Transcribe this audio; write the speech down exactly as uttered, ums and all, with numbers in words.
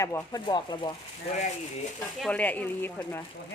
บ่เพิ่นบอกแล้วบ่ บ่ได้อีหลี ถั่วแร่อีหลีเพิ่นว่า